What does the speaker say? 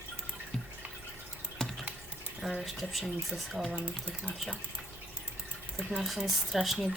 A jeszcze pszenicę schowam do tych nasion. Tych nasion jest strasznie.